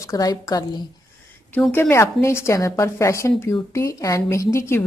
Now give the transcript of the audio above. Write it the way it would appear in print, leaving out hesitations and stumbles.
Subscribe कर लें, क्योंकि मैं अपने इस चैनल पर fashion, beauty and mehndi की।